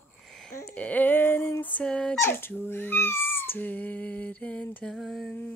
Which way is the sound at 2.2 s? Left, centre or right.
Left.